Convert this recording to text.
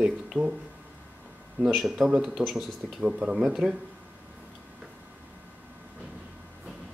Тъй като нашия таблет е точно с такива параметри.